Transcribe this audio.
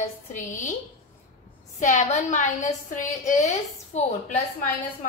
3, 7 minus 3 is 4, plus minus.